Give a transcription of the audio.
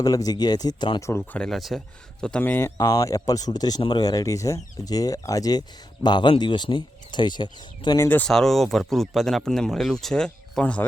અલગ જગ્યાએથી ત્રણ છોડ ઉખાડેલા છે. તો તમે આ Apple 37 number variety છે, જે આજે 52 દિવસની થઈ છે. તો એની અંદર સારો એવો ભરપૂર ઉત્પાદન આપણને મળેલું છે. પણ હવે